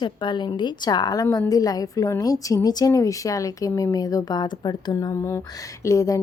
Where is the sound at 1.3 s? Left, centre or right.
Left.